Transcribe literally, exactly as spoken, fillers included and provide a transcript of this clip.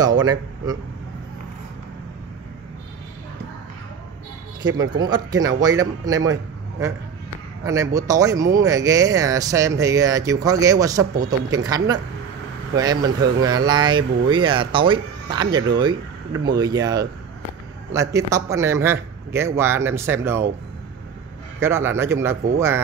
Đồ anh em. Ừ. Khi mình cũng ít khi nào quay lắm anh em ơi. À, anh em buổi tối muốn ghé xem thì chịu khó ghé qua shop Phụ Tùng Trần Khánh đó. Rồi em mình thường live buổi tối tám giờ rưỡi đến mười giờ live TikTok anh em ha, ghé qua anh em xem đồ. Cái đó là nói chung là của.